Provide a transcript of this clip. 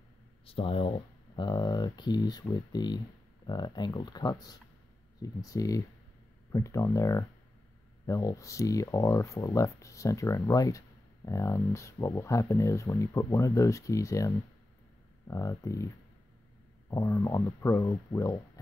style keys with the angled cuts. So you can see printed on there LCR for left, center, and right. And what will happen is when you put one of those keys in, the arm on the probe will